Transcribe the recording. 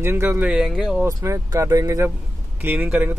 Engine का ले जाएंगे और उसमें करेंगे, जब क्लीनिंग करेंगे।